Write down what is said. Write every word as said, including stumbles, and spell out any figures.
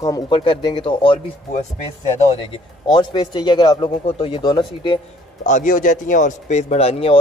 हम ऊपर कर देंगे तो और भी स्पेस ज़्यादा हो जाएगी। और स्पेस चाहिए अगर आप लोगों को तो ये दोनों सीटें आगे हो जाती हैं और स्पेस बढ़ानी है। और।